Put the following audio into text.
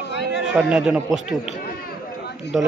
Shot নেওয়ার জন্য প্রস্তুত দলের।